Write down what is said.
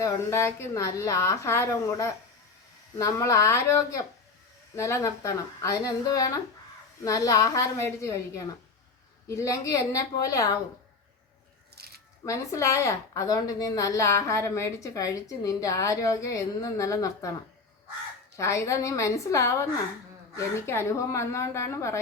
ഉണ്ടാക്കി നല്ല ആഹാരവും കൂടെ നമ്മൾ ആരോഗ്യം നിലനിർത്തണം. അതിനെന്ത് വേണം? നല്ല ആഹാരം മേടിച്ച് കഴിക്കണം. ഇല്ലെങ്കിൽ എന്നെപ്പോലെ ആവും. മനസ്സിലായ? അതുകൊണ്ട് നീ നല്ല ആഹാരം മേടിച്ച് കഴിച്ച് നിന്റെ ആരോഗ്യം എന്നും നിലനിർത്തണം. ഷാഹിദ, നീ മനസ്സിലാവുന്ന എനിക്ക് അനുഭവം വന്നുകൊണ്ടാണ് പറയുന്നത്.